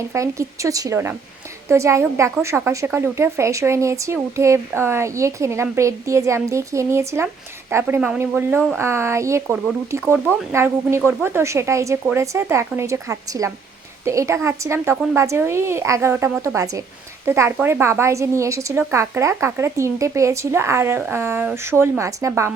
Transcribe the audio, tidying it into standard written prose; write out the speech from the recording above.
Fine কিচ্ছু ছিল না। তো যাই হোক, দেখো সকাল সকাল উঠে ফ্রেশ হয়ে নিয়েছি, উঠে ইয়ে খেয়ে নিলাম, ব্রেড দিয়ে জ্যাম দিয়ে খেয়ে নিয়েছিলাম। তারপরে মামনি বললো ইয়ে করব, রুটি করব আর ঘুগনি করব, তো সেটা এই যে করেছে, তো এখন এই যে খাচ্ছিলাম। তো এটা খাচ্ছিলাম তখন বাজে ওই 11টা মতো বাজে। তো তারপরে বাবা এই যে নিয়ে এসেছিলো কাঁকড়া, কাঁকড়া 3টে পেয়েছিল, আর শোল মাছ না বাম।